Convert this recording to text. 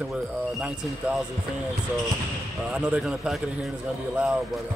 With 19,000 fans, so I know they're going to pack it in here and it's going to be loud, but.